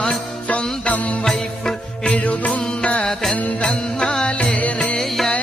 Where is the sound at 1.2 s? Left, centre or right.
Centre.